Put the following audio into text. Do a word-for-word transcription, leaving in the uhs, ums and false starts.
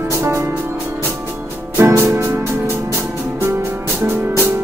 (no speech)